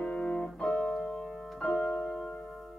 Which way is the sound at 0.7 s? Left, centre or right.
Left.